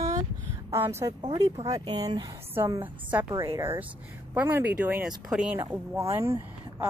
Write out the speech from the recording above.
On. So I've already brought in some separators. What I'm going to be doing is putting one